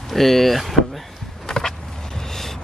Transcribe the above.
E vabbè.